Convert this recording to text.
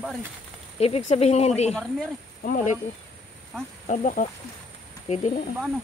Ibig sabihin hindi. Mali ko. Ha? Ah, baka. Pwede na. Ano?